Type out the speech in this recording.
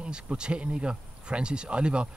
Engelsk botaniker Francis Oliver.